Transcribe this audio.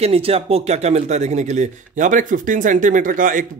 के नीचे आपको क्या क्या मिलता है देखने के लिए, यहाँ पर एक 15 सेंटीमीटर का एक